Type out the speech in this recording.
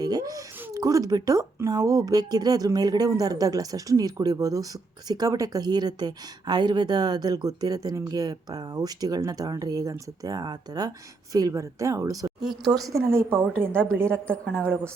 ಕುಡಿದ್ಬಿಟ್ಟು ನಾವು ಬೇಕಿದ್ದರೆ ಅದ್ರ ಮೇಲ್ಗಡೆ ಒಂದು ಅರ್ಧ ಗ್ಲಾಸಷ್ಟು ನೀರು ಕುಡಿಬೋದು. ಸಿಕ್ಕಾಪಟ್ಟೆ ಕಹಿ ಇರುತ್ತೆ. ಆಯುರ್ವೇದದಲ್ಲಿ ಗೊತ್ತಿರುತ್ತೆ ನಿಮಗೆ, ಔಷಧಿಗಳನ್ನ ತಗೊಂಡ್ರೆ ಹೇಗೆ ಅನಿಸುತ್ತೆ ಆ ಥರ ಫೀಲ್ ಬರುತ್ತೆ. ಅವಳು ಈಗ ತೋರಿಸಿದ್ದೀನಲ್ಲ, ಈ ಪೌಡ್ರಿಂದ ಬಿಳಿ ರಕ್ತ ಕಣಗಳಿಗೂ.